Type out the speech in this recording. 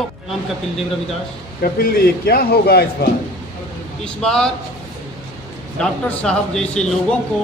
नाम कपिल देव रविदास। कपिल जी, क्या होगा इस बार? इस बार डॉक्टर साहब जैसे लोगों को।